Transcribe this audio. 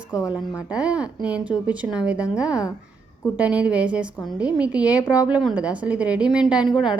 వేసుకోవాలన్నమాట. నేను చూపించిన విధంగా కుట్టు అనేది వేసేసుకోండి, మీకు ఏ ప్రాబ్లం ఉండదు. అసలు ఇది రెడీమేడ్ అని కూడా.